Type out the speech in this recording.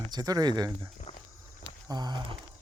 제대로 해야 되는데. 아.